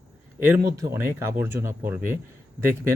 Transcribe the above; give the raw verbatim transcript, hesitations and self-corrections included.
এর মধ্যে অনেক আবর্জনা পড়বে, দেখবেন।